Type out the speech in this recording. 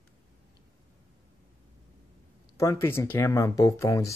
Front-facing camera on both phones is